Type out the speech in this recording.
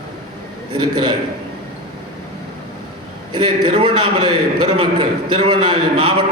இருக்கிறார்கள். இதே திருவண்ணாமலை பெருமக்கள், திருவண்ணாமலை மாவட்ட.